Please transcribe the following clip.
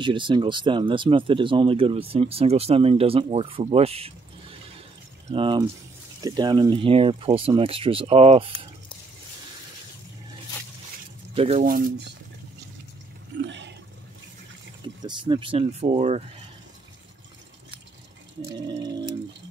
You to single stem. This method is only good with single stemming, doesn't work for bush. Get down in here, pull some extras off. Bigger ones. Get the snips in for. And